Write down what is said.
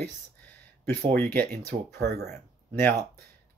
Before you get into a program. Now,